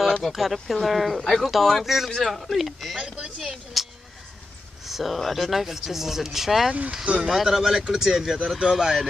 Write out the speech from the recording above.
Caterpillar dolls. So I don't know if this is a trend.